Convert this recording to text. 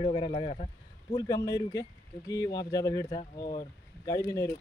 वगैरह लगा था। पुल पे हम नहीं रुके क्योंकि वहाँ पे ज़्यादा भीड़ था और गाड़ी भी नहीं रुक।